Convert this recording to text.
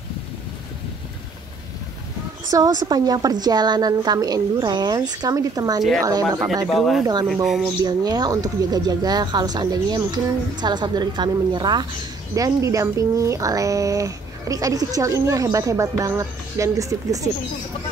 So, sepanjang perjalanan kami endurance, kami ditemani oleh Bapak Badru dengan membawa mobilnya untuk jaga-jaga kalau seandainya mungkin salah satu dari kami menyerah, dan didampingi oleh adik-adik kecil ini yang hebat-hebat banget dan gesit-gesit.